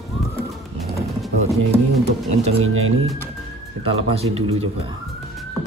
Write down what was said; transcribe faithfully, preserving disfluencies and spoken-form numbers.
Nah, bautnya ini untuk ngencenginnya ini kita lepasin dulu coba.